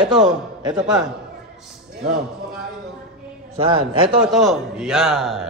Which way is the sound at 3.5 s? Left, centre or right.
Right.